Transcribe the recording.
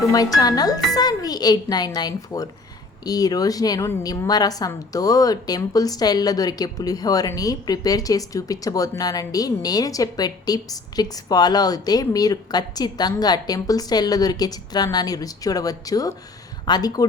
To my channel Sanvi 8994. ఈరోజు నేను నిమ్మరసంతో temple స్టైల్లో దొరికే పులిహోరని ప్రిపేర్ చేసి చూపించబోతున్నానండి. నేను చెప్పే tips, tricks follow అవుతే మీరు ఖచ్చితంగా టెంపుల్ స్టైల్లో దొరికే చిత్రాన్నాన్ని రుచి చూడవచ్చు. అది కూడా.